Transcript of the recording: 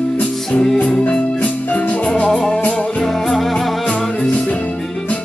Sing all that is in me.